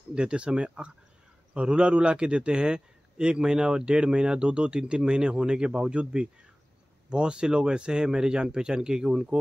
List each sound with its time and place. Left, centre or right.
0.1 s a man's voice: centre